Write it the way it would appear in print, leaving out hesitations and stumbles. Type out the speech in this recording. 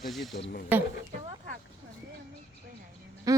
แต่ที่ตนมัน แต่ว่าผักเหมือนก็ยังไม่ไปไหนเลยนะ